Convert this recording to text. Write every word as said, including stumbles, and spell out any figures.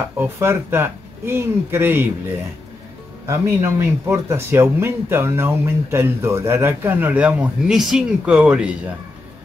Oferta increíble. A mí no me importa si aumenta o no aumenta el dólar. Acá no le damos ni cinco de bolilla.